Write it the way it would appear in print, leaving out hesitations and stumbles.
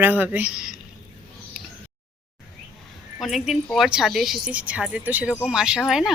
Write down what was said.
হবে। অনেকদিন পর ছাদে এসেছি, ছাদে তো সেরকম আসা হয় না।